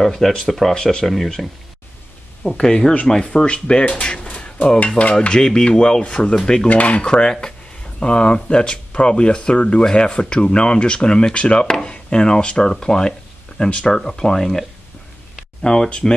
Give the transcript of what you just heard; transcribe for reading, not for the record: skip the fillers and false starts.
That's the process I'm using. Okay, here's my first batch of JBWeld for the big long crack. That's probably a third to a half a tube. Now I'm just going to mix it up and I'll start applying it. Now it's